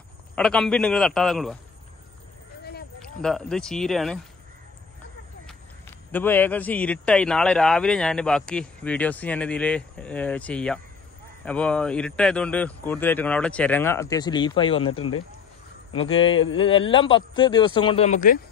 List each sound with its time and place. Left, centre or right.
0.4 s a man's voice: centre
2.6 s a sound: left
3.2 s a man's voice: centre
5.5 s a man's voice: centre